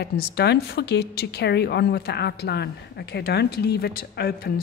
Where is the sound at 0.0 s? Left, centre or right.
Left.